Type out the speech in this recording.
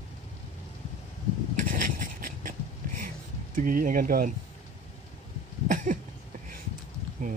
Itu giginya kawan-kawan.